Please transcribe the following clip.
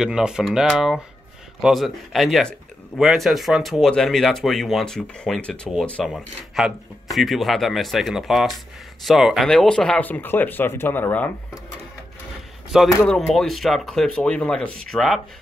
Good enough for now. Close it. And yes, where it says front towards enemy, that's where you want to point it towards someone. Had a few people had that mistake in the past. So, and they also have some clips. So if you turn that around. So these are little MOLLE strap clips, or even like a strap.